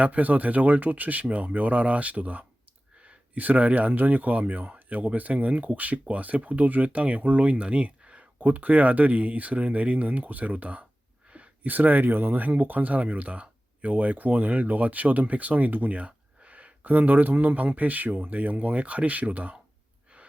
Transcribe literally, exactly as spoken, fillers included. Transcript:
앞에서 대적을 쫓으시며 멸하라 하시도다. 이스라엘이 안전히 거하며 야곱의 생은 곡식과 새 포도주의 땅에 홀로 있나니 곧 그의 아들이 이슬을 내리는 곳에로다. 이스라엘이여, 너는 행복한 사람이로다. 여호와의 구원을 너같이 얻은 백성이 누구냐? 그는 너를 돕는 방패시요 네 영광의 칼이시로다.